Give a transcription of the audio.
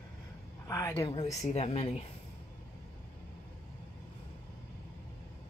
I didn't really see that many.